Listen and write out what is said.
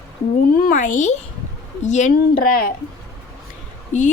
உண்மை என்ற.